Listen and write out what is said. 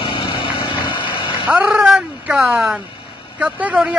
Arrancan. Categoría.